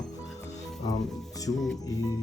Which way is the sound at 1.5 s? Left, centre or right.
Centre.